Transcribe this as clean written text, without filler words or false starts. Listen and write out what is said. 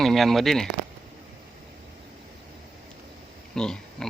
นี่แม่นหมดดินี่ นี่